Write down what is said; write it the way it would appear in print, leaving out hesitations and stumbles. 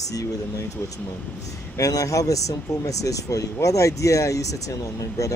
CEO, the Nightwatchman. And I have a simple message for you. What idea are you sitting on, my brother?